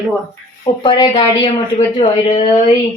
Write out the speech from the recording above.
ઉપર એ ગાડી મોટી બધી હોય રહી.